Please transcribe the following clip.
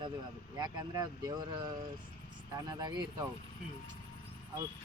ಅದು ಯಾಕಂದ್ರೆ ದೇವರ ಸ್ಥಾನದಾಗೆ ಇರ್ತಾವೆ. ಅವು.